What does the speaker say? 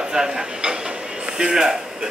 对不对？